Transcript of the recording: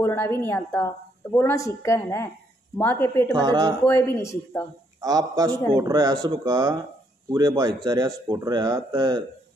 बोलना भी नहीं आता, तो बोलना सीखा है ना। माँ के पेट में तो जी कोई भी नहीं सीखता। आपका सपोर्ट रहा सबका, पूरे भाईचारे का सपोर्ट रहा, तो।